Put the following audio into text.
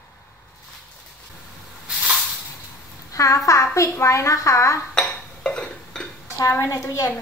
หาฝาปิดไว้นะคะ แช่ไว้ในตู้เย็น